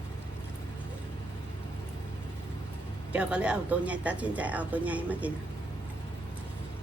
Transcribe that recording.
แก้วก็เลยเอาตัวใหญ่ ตัดสินใจเอาตัวใหญ่มากิน